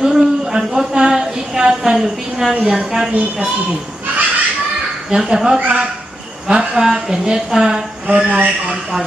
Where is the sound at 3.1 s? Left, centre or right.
Right.